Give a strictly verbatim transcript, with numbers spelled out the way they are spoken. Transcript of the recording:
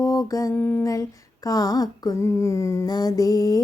ലോകങ്ങൾ കാക്കുന്ന.